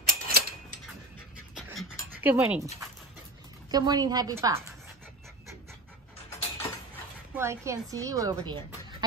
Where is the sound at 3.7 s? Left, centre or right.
Centre.